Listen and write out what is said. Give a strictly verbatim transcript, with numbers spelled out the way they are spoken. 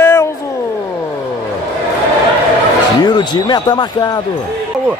Enzo! Tiro de meta marcado.